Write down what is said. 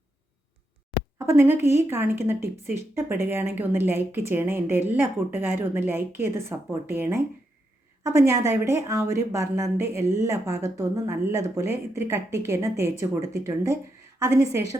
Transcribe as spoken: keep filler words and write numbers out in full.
അപ്പോൾ നിങ്ങൾക്ക് ഈ കാണിക്കുന്ന ടിപ്സ് ഇഷ്ടപ്പെടുകയാണെങ്കിൽ ഒന്ന് ലൈക്ക് ചെയ്യണേ. എന്റെ എല്ലാ കൂട്ടുകാരും ഒന്ന് ലൈക്ക് ചെയ്ത് സപ്പോർട്ട് ചെയ്യണേ. അപ്പം ഞാൻ ഇവിടെ ആ ഒരു ബർണറിന്റെ എല്ലാ ഭാഗത്തും ഒന്ന് നല്ലതുപോലെ ഇത്തിരി കട്ടിക്ക് തന്നെ തേച്ച് കൊടുത്തിട്ടുണ്ട്. അതിനുശേഷം.